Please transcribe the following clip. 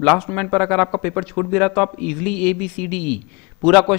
Last moment पर अगर आपका पेपर छूट भी रहा तो आप easily ABCDE पूरा।